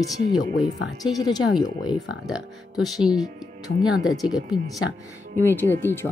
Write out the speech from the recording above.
一切有为法，这些都叫有为法的，都是同样的这个病象。因为这个地球。